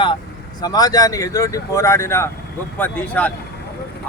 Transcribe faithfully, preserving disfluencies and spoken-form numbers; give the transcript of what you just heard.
సమాజాన్ని ఎదురొడ్డి పోరాడిన గొప్ప దీశాలు.